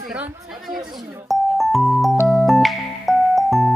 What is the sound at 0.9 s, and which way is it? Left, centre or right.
Speech, centre.